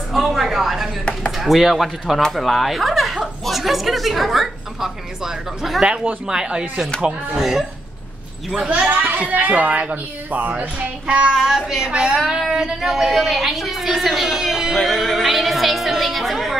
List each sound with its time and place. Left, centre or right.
0.1 s a sound: centre
1.3 s a woman's voice: centre
8.6 s speech: right
11.4 s a woman's voice: centre
14.8 s speech: centre